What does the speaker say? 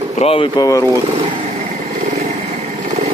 Правий поворот.